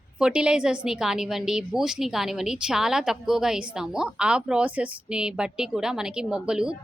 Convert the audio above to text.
ఫర్టిలైజర్స్ని కానివ్వండి, బూస్ట్ని కానివ్వండి చాలా తక్కువగా ఇస్తాము. ఆ ప్రాసెస్ని బట్టి కూడా మనకి మొగ్గలు.